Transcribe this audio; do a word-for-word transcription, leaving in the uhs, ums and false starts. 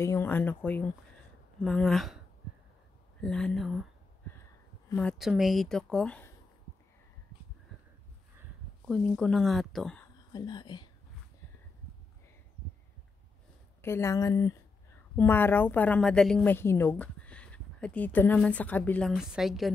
Yung ano ko, yung mga, wala na oh. Mga tomato ko. Kunin ko na nga to. Wala eh. Kailangan umaraw para madaling mahinog. At dito naman sa kabilang side,